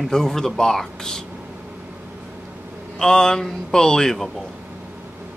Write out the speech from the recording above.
Over the box. Unbelievable.